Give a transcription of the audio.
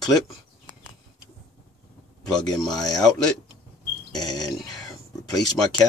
Clip, plug in my outlet, and replace my cap.